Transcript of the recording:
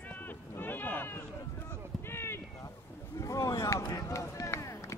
O ja.